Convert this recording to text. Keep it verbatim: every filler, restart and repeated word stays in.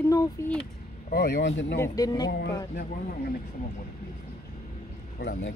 No feet. Oh, you want it now? The, the neck part. Me have one longer neck some about the place. Hold on, me.